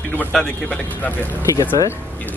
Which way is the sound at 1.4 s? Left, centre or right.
Left.